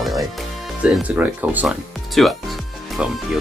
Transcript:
Formulae to integrate cosine of 2x from your